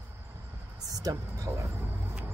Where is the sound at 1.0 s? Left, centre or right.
Right.